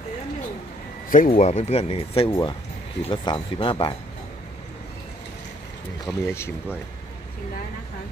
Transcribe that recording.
ไส้อั่วเพื่อนๆนี่ไส้อั่วขีดละ35 บาท นี่เขามีให้ชิมด้วย ชิมได้นะคะ